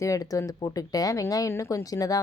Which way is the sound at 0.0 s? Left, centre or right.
Left.